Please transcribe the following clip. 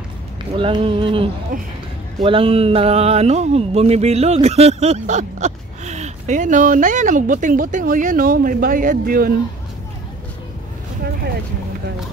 Walang na ano, bumibilog. Ayan oh, na yan, magbuting-buting oh, yan oh, may bayad yun. Paano kaya dyan?